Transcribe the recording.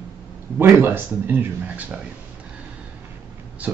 Way less than the integer max value. So